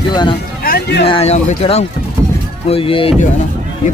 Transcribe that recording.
जो है ना मैं यहाँ पे चढ़ा हूँ और ये जो है ना ये।